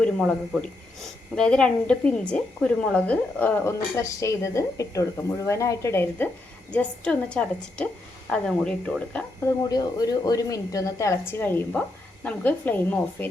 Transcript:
കുരുമുളക് പൊടി, അതായത് 2 പിഞ്ച് കുരുമുളക് ഒന്ന് ക്രഷ് ചെയ്തത് ഇട്ട് കൊടുക്കുക. മുഴുവനായിട്ട് ഇടരുത്, ജസ്റ്റ് ഒന്ന് ചതച്ചിട്ട് അതും കൂടി ഇട്ട് കൊടുക്കുക. അതും കൂടി ഒരു മിനിറ്റ് ഒന്ന് തിളച്ച് കഴിയുമ്പോൾ നമുക്ക് ഫ്ലെയിം ഓഫ് ചെയ്ത്.